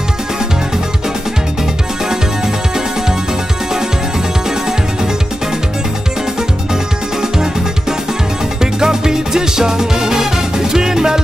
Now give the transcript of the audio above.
Big competition between.